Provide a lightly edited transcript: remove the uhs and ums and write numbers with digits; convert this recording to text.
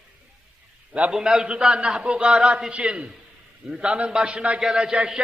Ve bu mevzuda nehbu garat için insanın başına gelecek şey.